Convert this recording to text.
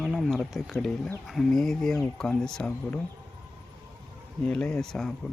மரத்துக்கடியில் அமைதியாக உட்காந்து சாப்பிடும், இலையை சாப்பிடும்.